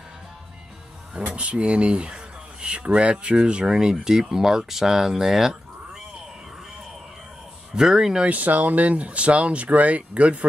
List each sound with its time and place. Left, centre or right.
1.3 s speech: right; by 5.6 s centre
7.7 s speech: centre
8.2 s speech: right